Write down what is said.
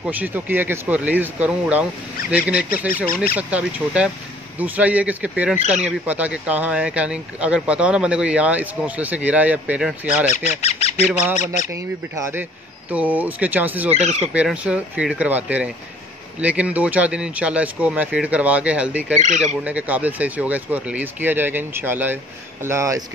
कोशिश तो की है कि इसको रिलीज़ करूँ, उड़ाऊँ, लेकिन एक तो सही से उड़ नहीं सकता, अभी छोटा है। दूसरा ये है कि इसके पेरेंट्स का नहीं अभी पता कि कहाँ है क्या नहीं। अगर पता हो ना बंदे को यहाँ इस घोंसले से गिरा है या पेरेंट्स यहाँ रहते हैं, फिर वहाँ बंदा कहीं भी बिठा दे तो उसके चांसेस होते हैं कि उसको पेरेंट्स फीड करवाते रहें। लेकिन 2-4 दिन इंशाल्लाह इसको मैं फीड करवा के हेल्दी करके जब उड़ने के काबिल सही से होगा इसको रिलीज़ किया जाएगा इंशाल्लाह। अल्लाह इसके।